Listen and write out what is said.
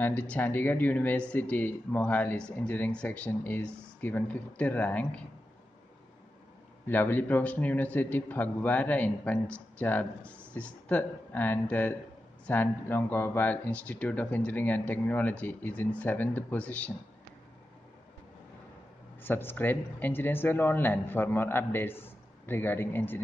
And Chandigarh University Mohali's engineering section is given 5th rank. Lovely Professional University Phagwara in Punjab 6th, and Sant Longowal Institute of Engineering and Technology is in 7th position. Subscribe Engineers World Online for more updates regarding engineering.